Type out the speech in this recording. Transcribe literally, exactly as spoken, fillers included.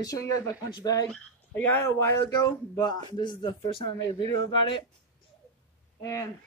Showing you guys my punch bag. I got it a while ago, but this is the first time I made a video about it. And